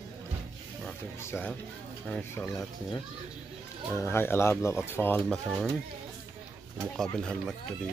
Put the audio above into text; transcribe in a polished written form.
أعطيك السعر. هاي الشغلات هنا. هاي ألعاب للأطفال مثلا، ومقابلها المكتبة.